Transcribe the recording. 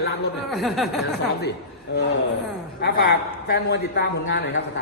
ล้างรถเนี่ยนะซ้อมสิเอออ่ะฝากแฟนมวยติดตามผลงานหน่อยครับสตา